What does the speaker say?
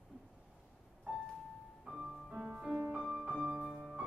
(no speech)